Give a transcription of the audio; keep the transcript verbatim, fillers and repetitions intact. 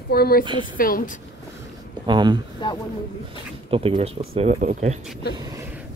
Transformers was filmed. Um, That one movie. Don't think we were supposed to say that, but okay.